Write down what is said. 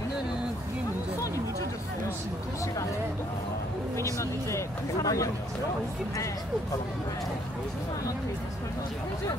오늘은 그게 문제야. 손이 묻혀졌어요. 2시간. 왜냐면 이제 그 사람한테 그 사람한테 이제 설명해줘야.